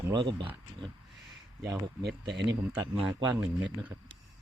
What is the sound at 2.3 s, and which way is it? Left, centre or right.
Speech, right.